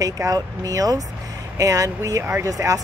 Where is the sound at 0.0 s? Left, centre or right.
Right.